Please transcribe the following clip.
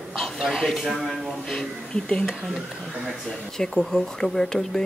Afleiding. Niet denken aan de pijn. Check hoe hoog Roberto's been.